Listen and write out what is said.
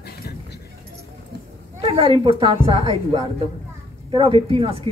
Per dare importanza a Eduardo. Però Peppino ha scritto.